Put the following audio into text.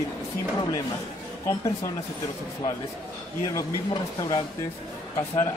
Sin problemas con personas heterosexuales, ir a los mismos restaurantes, pasar.